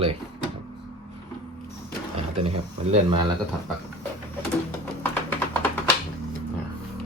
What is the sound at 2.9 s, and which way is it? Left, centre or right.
Speech, centre.